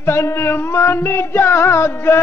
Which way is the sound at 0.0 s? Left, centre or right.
Left.